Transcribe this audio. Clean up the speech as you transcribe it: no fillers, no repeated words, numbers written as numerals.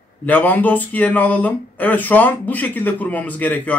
Lewandowski yerine alalım. Evet, şu an bu şekilde kurmamız gerekiyor.